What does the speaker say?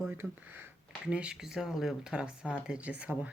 Koydum. Güneş güzel alıyor bu taraf sadece sabah.